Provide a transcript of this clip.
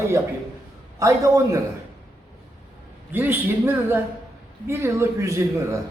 Yapayım. Ayda 10 lira. Giriş 20 lira. Bir yıllık 120 lira.